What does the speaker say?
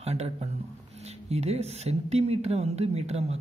100 பண்ணணும். இதே சென்டிமீட்டரை வந்து மீட்டராக.